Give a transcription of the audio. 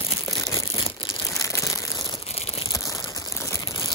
(no speech)